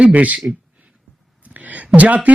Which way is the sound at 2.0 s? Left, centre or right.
Right.